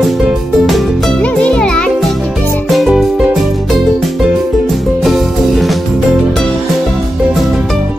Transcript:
என்ன வீடியோல ஆடு கேக்குது?